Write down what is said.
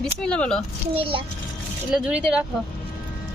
বিসমিল্লাহ বলো। বিসমিল্লাহ। এগুলো ঝুড়িতে রাখো।